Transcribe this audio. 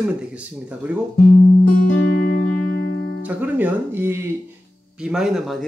되겠습니다. 그리고 자, 그러면 이 B 마이너.